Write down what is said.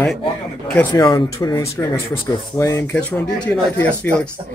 Catch me on Twitter and Instagram as Frisco Flame. Catch me on DT and RT as Felix.